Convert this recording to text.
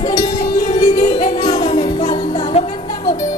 Señor es quien dirige, nada me falta. Lo cantamos.